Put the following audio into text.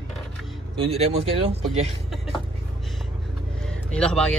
Tunjuk demo sekali dulu. Pergi. Ni lah bare.